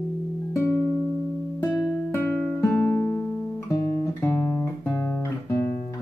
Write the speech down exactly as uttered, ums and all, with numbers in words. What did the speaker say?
(no speech)